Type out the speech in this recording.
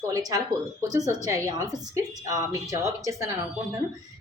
చాలా క్వశ్చన్స్ వచ్చాయి. ఆన్సర్స్కి మీకు జవాబు ఇచ్చేస్తానని అనుకుంటున్నాను.